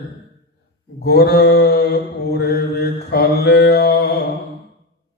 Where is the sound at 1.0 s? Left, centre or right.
Left.